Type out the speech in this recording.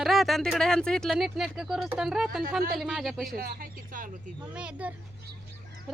राहताना तिकडे ह्यांचं इथलं नीटनेटकं करूच तर राहताना थांबतेली माझ्यापाशी. मम्मी धर.